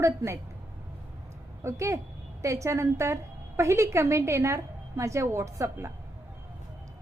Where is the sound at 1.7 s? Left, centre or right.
Right.